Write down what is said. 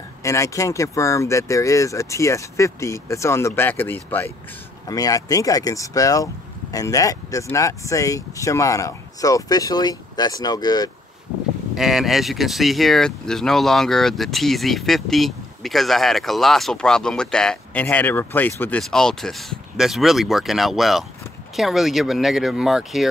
And I can confirm that there is a TS50 that's on the back of these bikes. I mean, I think I can spell, and that does not say Shimano. So officially, that's no good. And as you can see here, there's no longer the TZ50 because I had a colossal problem with that and had it replaced with this Altus that's really working out well. Can't really give a negative mark here.